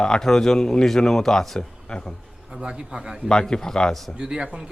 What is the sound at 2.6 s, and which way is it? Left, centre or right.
Speech, centre.